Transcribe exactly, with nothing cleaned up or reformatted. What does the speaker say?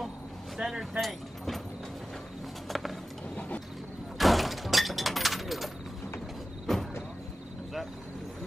Center tank. Is that?